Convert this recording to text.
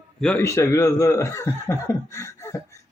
Ya işte biraz da.